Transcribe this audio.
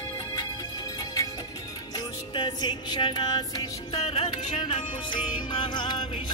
దుష్ట శిక్షణ శిష్ట రక్షణకు శ్రీ మహావిష్ణు.